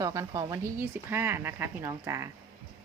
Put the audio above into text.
ต่อกันของวันที่ 25 นะคะ พี่น้องจ๋า